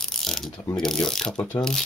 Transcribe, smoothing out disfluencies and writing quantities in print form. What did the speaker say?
And I'm only going to give it a couple of turns.